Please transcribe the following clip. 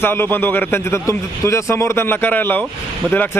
चालू बंद वगैरे त्यांच्या तुझ्या समोर त्यांना करायला लाव, मग ते लक्षात.